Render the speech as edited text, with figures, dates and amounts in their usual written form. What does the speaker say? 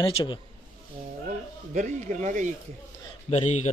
Necha bu? Bu 1.20ga 2. 1.20.